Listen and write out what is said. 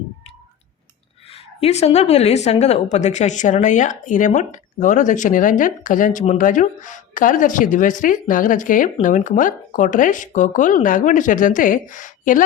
ಈ ಸಂದರ್ಭದಲ್ಲಿ ಸಂಘದ ಉಪಾಧ್ಯಕ್ಷ ಶರಣಯ್ಯ ಹಿರೇಮಠ್, ಗೌರವಾಧ್ಯಕ್ಷ ನಿರಂಜನ್, ಖಜಾಂಚಿ ಮುನಿರಾಜು, ಕಾರ್ಯದರ್ಶಿ ದಿವ್ಯಶ್ರೀ, ನಾಗರಾಜ್ ಕೆಎಂ, ನವೀನ್ ಕುಮಾರ್, ಕೋಟ್ರೇಶ್, ಗೋಕುಲ್, ನಾಗವೇಣಿ ಸೇರಿದಂತೆ ಎಲ್ಲ.